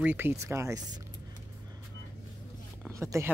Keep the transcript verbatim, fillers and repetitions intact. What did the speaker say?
Repeats, guys. But they have.